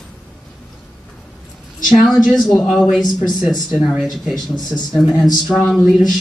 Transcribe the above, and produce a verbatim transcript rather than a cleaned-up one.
Challenges will always persist in our educational system, and strong leadership.